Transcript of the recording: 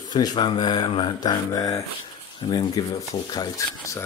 Finish round there and round down there, and then give it a full coat. So.